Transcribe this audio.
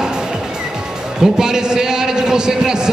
Comparecer à área de concentração.